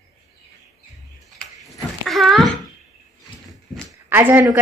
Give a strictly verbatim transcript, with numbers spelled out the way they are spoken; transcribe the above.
हाँ। आज हनुका।